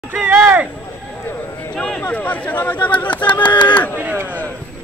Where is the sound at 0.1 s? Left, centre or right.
Right.